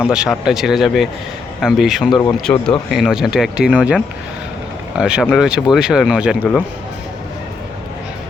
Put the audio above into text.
সন্ধ্যা 7টায় ছেড়ে যাবে এমভি সুন্দরবন 14। এই নৌযানটি একটি নৌযান। আর সামনে রয়েছে বরিশালের নৌযানগুলো।